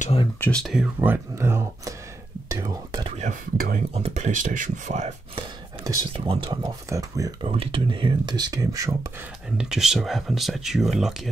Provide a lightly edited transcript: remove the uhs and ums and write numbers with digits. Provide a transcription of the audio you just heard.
Time just here right now deal that we have going on the PlayStation 5. And this is the one-time offer that we're only doing here in this game shop, and it just so happens that you are lucky.